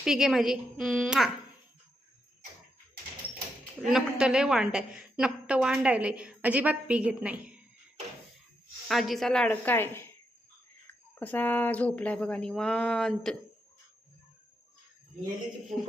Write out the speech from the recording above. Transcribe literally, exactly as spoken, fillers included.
पिगे माझी. म्वा. नकटं लय वांड आहे, नकटं वांड आहे लय, अजिबात पी घेत नाही. आजीचा लाडका आहे. कसा झोपलाय बघा निवांत. मेलीची.